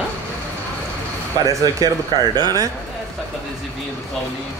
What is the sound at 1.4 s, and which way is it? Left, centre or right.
Speech, right.